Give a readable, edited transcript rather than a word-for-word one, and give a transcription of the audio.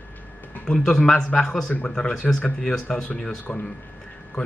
Puntos más bajos en cuanto a relaciones que ha tenido Estados Unidos con